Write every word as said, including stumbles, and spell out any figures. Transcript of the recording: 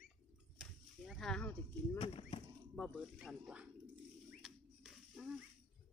เดี๋ยวถ้าเฮาจะกินมันบ่เบิดทันตัว อืม